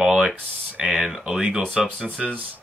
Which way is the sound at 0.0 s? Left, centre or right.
Centre.